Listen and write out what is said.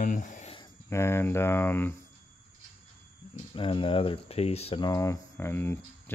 And the other piece and all, and